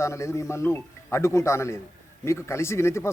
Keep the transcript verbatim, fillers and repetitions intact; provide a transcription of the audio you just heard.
అనలేదు, మిమ్మల్ని అడ్డుకుంటా అనలేదు. మీకు కలిసి వినతి.